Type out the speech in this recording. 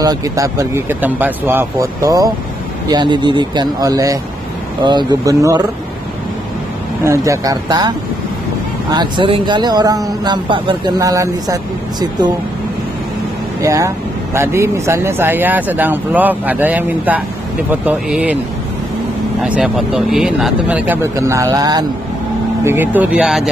Kalau kita pergi ke tempat swafoto yang didirikan oleh Gubernur Jakarta, seringkali orang nampak berkenalan di situ. Ya, tadi misalnya saya sedang vlog, ada yang minta difotoin. Nah, saya fotoin, nah itu mereka berkenalan. Begitu dia.